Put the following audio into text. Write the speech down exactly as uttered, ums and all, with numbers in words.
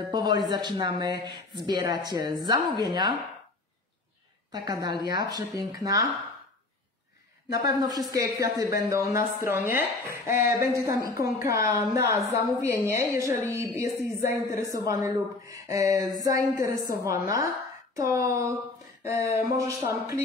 Powoli zaczynamy zbierać zamówienia. Taka dalia przepiękna. Na pewno wszystkie kwiaty będą na stronie. Będzie tam ikonka na zamówienie. Jeżeli jesteś zainteresowany lub zainteresowana, to możesz tam kliknąć.